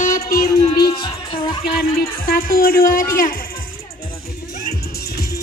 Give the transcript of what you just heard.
Tim Beach, perwakilan Beach 1, 2, 3.